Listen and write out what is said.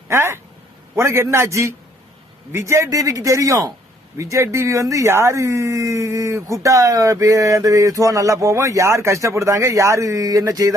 உனக்கு என்னாச்சு? விஜய் டிவிக்கு தெரியும். விஜய் டிவி வந்து யாரு கூப்பிட்டா அந்த ஷோ நல்லா போவோம், யாரு கஷ்டப்படுதாங்க, யாரு என்ன செய்தாங்க.